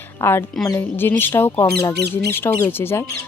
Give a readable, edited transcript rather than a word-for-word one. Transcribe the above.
আর মানে জিনিসটাও কম লাগে, জিনিসটাও বেঁচে যায়।